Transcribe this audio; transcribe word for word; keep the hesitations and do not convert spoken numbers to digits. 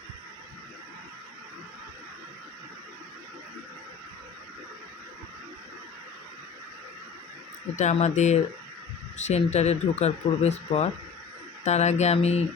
এটা আমাদের সেন্টারে ঢোকার প্রবেশ পথ। তার আগে আমি।